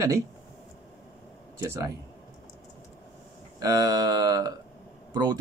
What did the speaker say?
នេះជាស្រ័យ។ ប្រូ